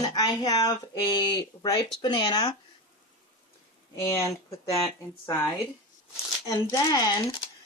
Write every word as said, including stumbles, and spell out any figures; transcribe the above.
I have a ripe banana and put that inside. And then